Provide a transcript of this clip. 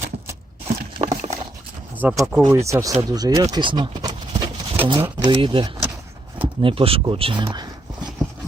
Запаковується все дуже якісно, тому доїде непошкодженим.